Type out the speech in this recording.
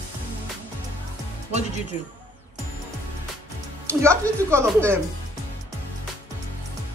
What did you do? You actually took all of them.